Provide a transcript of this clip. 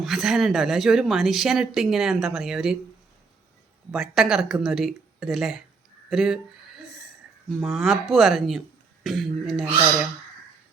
സമാധാനം ഉണ്ടാവില്ല. പക്ഷെ ഒരു മനുഷ്യനിട്ട് ഇങ്ങനെ എന്താ പറയുക, ഒരു വട്ടം കറക്കുന്നൊരു ഇതല്ലേ, ഒരു മാപ്പ് പറഞ്ഞു. പിന്നെ എന്താ പറയുക.